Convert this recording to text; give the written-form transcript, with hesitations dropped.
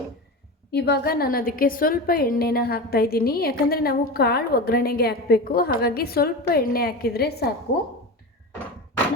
ಇವಾಗ ನಾನು ಅದಕ್ಕೆ ಸ್ವಲ್ಪ ಎಣ್ಣೆನ ಹಾಕ್ತಾಯಿದ್ದೀನಿ, ಯಾಕಂದರೆ ನಾವು ಕಾಳು ಒಗ್ಗರಣೆಗೆ ಹಾಕಬೇಕು, ಹಾಗಾಗಿ ಸ್ವಲ್ಪ ಎಣ್ಣೆ ಹಾಕಿದರೆ ಸಾಕು.